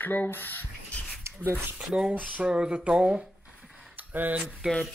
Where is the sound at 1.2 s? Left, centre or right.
Right.